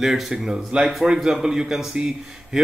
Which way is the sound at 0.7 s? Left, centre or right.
Right.